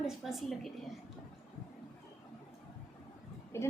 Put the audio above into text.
First look at here. এটা।